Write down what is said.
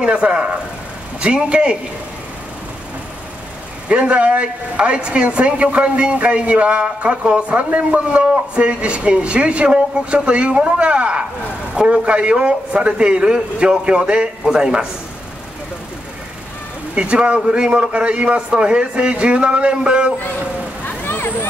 皆さん、人件費、現在愛知県選挙管理委員会には過去3年分の政治資金収支報告書というものが公開をされている状況でございます。一番古いものから言いますと平成17年分。